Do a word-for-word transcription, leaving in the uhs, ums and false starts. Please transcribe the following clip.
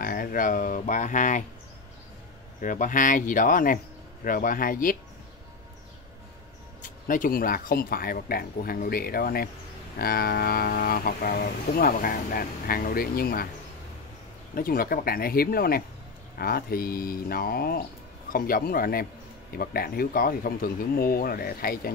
R ba hai, R ba hai gì đó anh em, R ba hai Z. Nói chung là không phải bạc đạn của hàng nội địa đâu anh em, à, hoặc là cũng là bạc đạn hàng nội địa, nhưng mà nói chung là cái bạc đạn này hiếm lắm anh em. Đó thì nó không giống rồi anh em. Thì bạc đạn Hiếu có thì thông thường Hiếu mua là để thay cho.